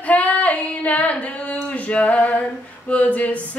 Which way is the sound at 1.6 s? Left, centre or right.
Left.